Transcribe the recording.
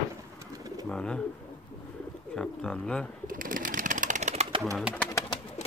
Mana kaptarlar. Mana.